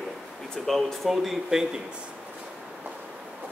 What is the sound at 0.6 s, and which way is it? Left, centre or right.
Speech, centre.